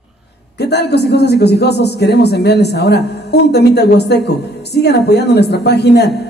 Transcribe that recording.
¿Qué tal, cosijosas y cosijosos? Queremos enviarles ahora un temita huasteco. Sigan apoyando nuestra página.